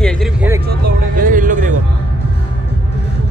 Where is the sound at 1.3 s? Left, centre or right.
Right.